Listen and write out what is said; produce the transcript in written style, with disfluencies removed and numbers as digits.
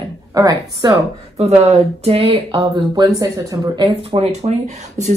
All right, so for the day of Wednesday, September 8th, 2020, this is